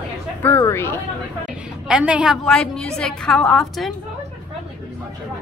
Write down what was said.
Brewery. And they have live music how often?